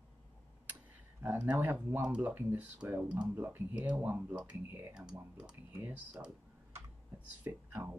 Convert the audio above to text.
Now we have one blocking this square, one blocking here, one blocking here, and one blocking here. So let's fit our